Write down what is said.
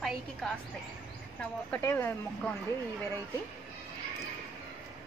పైకి కాస్తాయి. నా ఒక్కటే మొక్క ఉంది ఈ వెరైటీ.